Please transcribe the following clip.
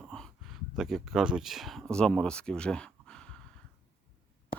Так як кажуть, заморозки вже.